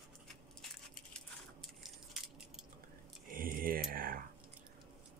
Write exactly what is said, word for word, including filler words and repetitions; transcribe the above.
Yeah.